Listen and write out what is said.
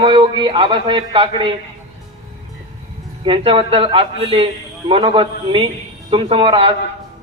कर्मयोगी आबासाहेब काकडे यांच्याबद्दल असलेले मनोगत मी तुमसमोर आज.